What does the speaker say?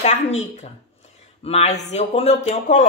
Arnica. Mas eu, como eu tenho, eu coloco.